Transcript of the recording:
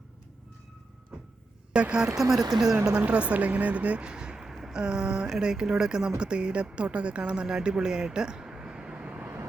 കറുത്ത മരത്തിന്റെ കണ്ടോ, നല്ല രസമല്ലേ ഇങ്ങനെ ഇതിന്റെ ഇടയ്ക്കിലൂടെയൊക്കെ നമുക്ക് തേയിലത്തോട്ടമൊക്കെ കാണാൻ നല്ല അടിപൊളിയായിട്ട്.